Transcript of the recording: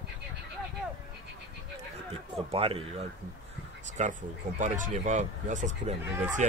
Păi compari, Scarful, compară cineva, asta spuneam, bogăția.